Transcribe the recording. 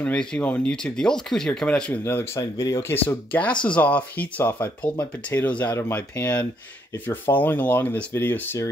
Amazing people on YouTube. The Old Coot here coming at you with another exciting video. Okay, so gas is off, heat's off. I pulled my potatoes out of my pan. If you're following along in this video series,